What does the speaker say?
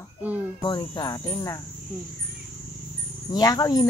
Monica, atinna. Nyako yin.